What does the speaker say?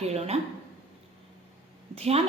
ಕೇಳೋಣ. ಧ್ಯಾನ.